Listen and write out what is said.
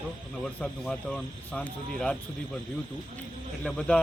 અને વરસાદનું વાતાવરણ સાંજ સુધી, રાત સુધી પણ રહ્યું હતું, એટલે બધા.